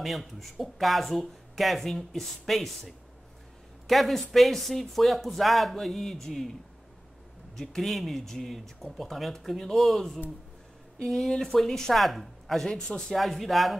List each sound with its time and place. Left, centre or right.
0.0 s speech: centre
7.5 s speech: centre
13.1 s speech: centre